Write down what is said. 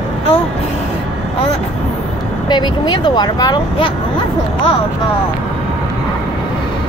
Oh. Baby, can we have the water bottle? Yeah, I want the water bottle.